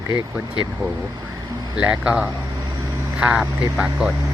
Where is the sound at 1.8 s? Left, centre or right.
Centre.